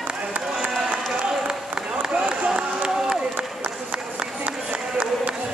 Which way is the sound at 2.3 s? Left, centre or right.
Right.